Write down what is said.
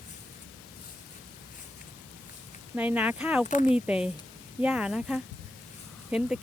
ในนาข้าวก็มีแต่หญ้านะคะ เห็นแต่